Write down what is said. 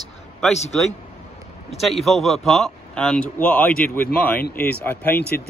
Basically, you take your Volvo apart, and what I did with mine is I painted